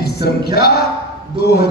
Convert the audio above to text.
संख्या 2000।